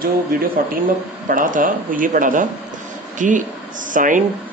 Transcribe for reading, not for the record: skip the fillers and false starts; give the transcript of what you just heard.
जो वीडियो 14 में पढ़ा था वो ये पढ़ा था कि साइन।